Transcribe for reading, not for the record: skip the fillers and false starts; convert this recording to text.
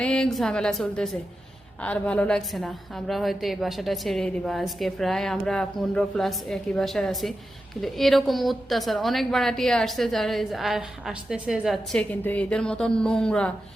অনেক ঝামেলা চলতেছে, আর ভালো লাগছে না। আমরা হয়তো এই বাসাটা ছেড়ে দিব। আজকে প্রায় আমরা 15 প্লাস একই বাসায় আছি, কিন্তু এরকম অত্যাচার অনেক ভাড়াটিয়া আসছে, যারা আসতেছে যাচ্ছে, কিন্তু এদের মতো নোংরা।